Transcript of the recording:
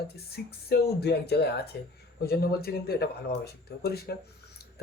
সিক্সেও দু এক জায়গায় আছে, ওই জন্য বলছি কিন্তু এটা ভালোভাবে শিখতে হবে, পরিষ্কার।